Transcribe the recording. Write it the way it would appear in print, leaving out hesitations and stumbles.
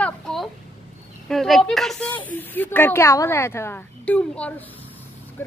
आपको तो अभी बढ़ते हैं इसकी तो करके आवाज आया था। डूम और।